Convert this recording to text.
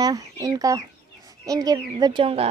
इनके बच्चों का।